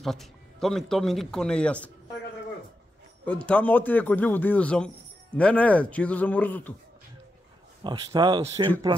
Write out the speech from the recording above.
Shvati. To mi niko ne je jasno. Tamo otide kod Ljubu da idu za... Ne, će idu za Murzutu. A šta sem.